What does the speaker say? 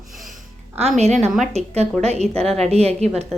ಆಮೇಲೆ ನಮ್ಮ ಟಿಕ್ಕ ಕೂಡ ಈ ಥರ ರೆಡಿಯಾಗಿ ಬರ್ತದೆ.